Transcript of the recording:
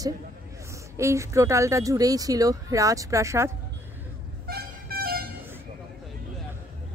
এই টোটালটা জুড়েই ছিল রাজপ্রাসাদ।